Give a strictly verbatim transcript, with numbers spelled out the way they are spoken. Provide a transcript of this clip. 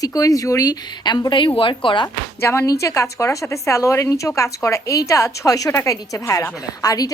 Sequence জরি embroidery work করা, জামার নিচে কাজ করা, সাথে সালোয়ারের নিচেও কাজ করা। এইটা ছয়শো টাকায় দিচ্ছে ভাইয়ারা। আর।